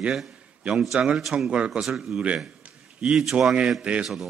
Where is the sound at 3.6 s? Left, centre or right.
Centre.